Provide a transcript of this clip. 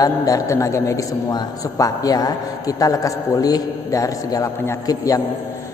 Dari tenaga medis semua supaya kita lekas pulih dari segala penyakit yang